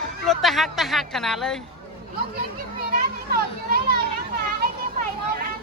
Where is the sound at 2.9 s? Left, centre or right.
Right.